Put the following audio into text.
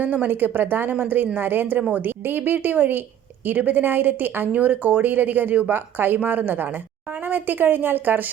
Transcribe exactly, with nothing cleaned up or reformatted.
മണിക്ക് പ്രധാനമന്ത്രി Narendra Modi D B T വഴി ഇരുപതിനായിരത്തി അഞ്ഞൂറ് കോടിയിലധികം രൂപ കൈമാറുന്നതാണ്. പണമെത്തിക്കഴിഞ്ഞാൽ കർഷകർ.